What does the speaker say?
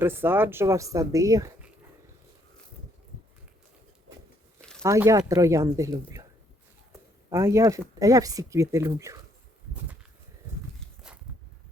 Присаджував, садив. А я троянди люблю. А я всі квіти люблю.